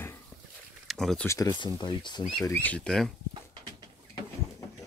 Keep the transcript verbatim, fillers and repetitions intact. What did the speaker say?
Rățuștele sunt aici, sunt fericite.